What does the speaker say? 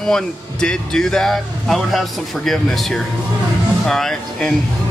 Someone did do that, I would have some forgiveness here. All right, and